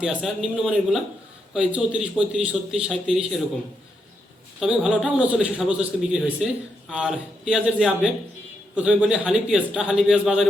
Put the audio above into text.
আছে। আর নিম্নমানেরগুলো ওই 34, 35, 36, 37 এরকম। তবে ভালোটা 3900 সর্বোচ্চ আজকে বিক্রি হয়েছে। আর পেঁয়াজের যে আপডেট, প্রথমে বলি হালি পেঁয়াজটা, হালি পেঁয়াজ বাজারে।